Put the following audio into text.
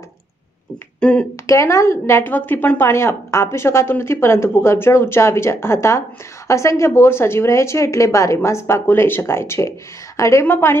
Canal નેટવર્કથી પણ પાણી આપી શકાતું નથી, પરંતુ ભૂગર્ભ જળ ઊંચા આવી હતા અસંખ્ય બોર સજીવ રહે છે, એટલે બારે માસ પાકો લઈ શકાય છે. આ ડેમમાં પાણી.